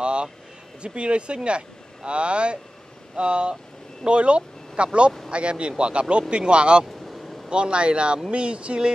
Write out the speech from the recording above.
GP Racing này. Đấy. Đôi lốp, cặp lốp, anh em nhìn quả cặp lốp kinh hoàng không? Con này là Michelin.